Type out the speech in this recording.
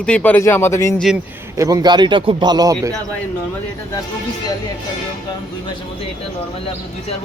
বলতেই পারে যে আমাদের ইঞ্জিন এবং গাড়িটা খুব ভালো হবে। এটা ভাই নরমালি এটা জাস্ট অফিসিয়ালি একটা নিয়ম, কারণ 2 মাসের মধ্যে এটা নরমালি আপনি 2-4।